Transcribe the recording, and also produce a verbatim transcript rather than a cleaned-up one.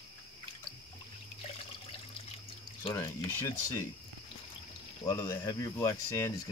So now you should see a lot of the heavier black sand is